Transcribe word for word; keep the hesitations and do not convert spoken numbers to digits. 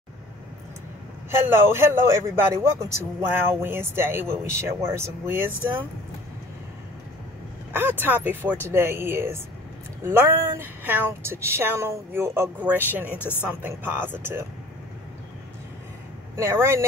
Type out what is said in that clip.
Hello, hello, everybody. Welcome to Wow Wednesday, where we share words of wisdom. Our topic for today is learn how to channel your aggression into something positive. Now, right now,